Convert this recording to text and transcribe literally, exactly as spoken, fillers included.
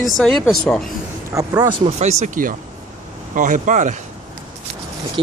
Isso aí, pessoal. A próxima faz isso aqui, ó. Ó, repara. Aqui.